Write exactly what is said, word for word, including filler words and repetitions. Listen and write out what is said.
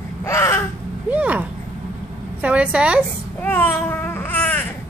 Yeah. Is that what it says?